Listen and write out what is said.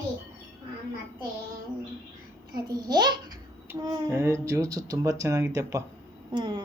ಮತ್ತೆ ತಡಿ. ಜ್ಯೂಸು ತುಂಬ ಚೆನ್ನಾಗಿದೆಯಪ್ಪ.